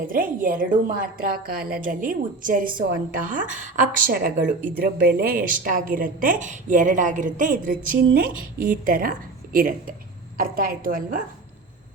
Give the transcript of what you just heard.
ಎರಡು ಮಾತ್ರಾ ಕಾಲದಲ್ಲಿ ಉಚ್ಚರಿಸುವಂತಹ ಅಕ್ಷರಗಳು. ಇದರ ಬೆಲೆ ಎಷ್ಟಾಗಿರುತ್ತೆ? ಎರಡಾಗಿರುತ್ತೆ. ಇದ್ರ ಚಿಹ್ನೆ ಈ ಥರ ಇರುತ್ತೆ. ಅರ್ಥ ಆಯಿತು ಅಲ್ವಾ?